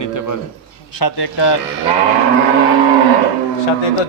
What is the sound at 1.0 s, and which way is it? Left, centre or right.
Speech, left.